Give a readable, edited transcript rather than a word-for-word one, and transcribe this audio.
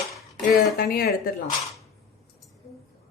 தனியாக எடுத்துடலாம்.